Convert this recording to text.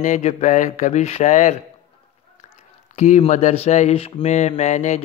जो कभी शायर की मदरसा इश्क में मैंने।